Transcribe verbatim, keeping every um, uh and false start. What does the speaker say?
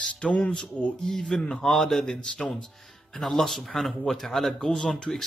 Stones or even harder than stones. And Allah subhanahu wa ta'ala goes on to